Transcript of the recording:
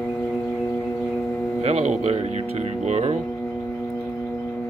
Hello there, YouTube world.